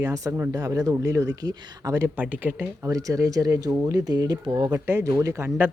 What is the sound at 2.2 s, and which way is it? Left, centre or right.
Speech, right.